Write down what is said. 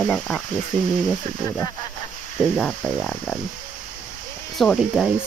Ng actress, hindi niya siguro pinapayagan. Sorry guys.